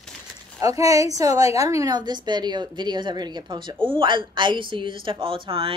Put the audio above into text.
Okay, so like, I don't even know if this video is ever going to get posted. Oh, I used to use this stuff all the time.